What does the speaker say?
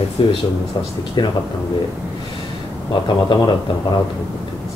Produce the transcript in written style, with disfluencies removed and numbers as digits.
強い勝負もさせてきてなかったので、まあ、たまたまだったのかなと思っています。